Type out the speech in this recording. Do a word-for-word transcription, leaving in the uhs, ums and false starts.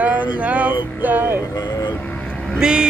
Of thy Be.